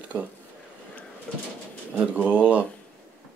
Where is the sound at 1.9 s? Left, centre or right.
Right.